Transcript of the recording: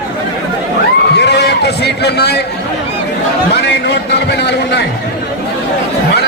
21 సీట్లున్నాయి, మన 144 ఉన్నాయి. మన.